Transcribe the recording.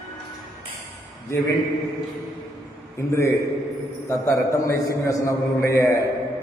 ஜெவின். இன்று தாத்தா ரெட்டமலை சீனிவாசன் அவர்களுடைய